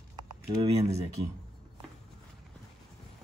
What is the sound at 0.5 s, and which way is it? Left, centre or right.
Speech, centre.